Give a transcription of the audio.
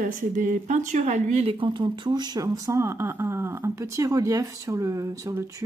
C'est des peintures à l'huile et quand on touche, on sent un petit relief sur le tube.